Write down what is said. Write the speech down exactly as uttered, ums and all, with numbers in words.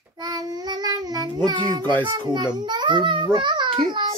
What do you guys call them? Broom rockets?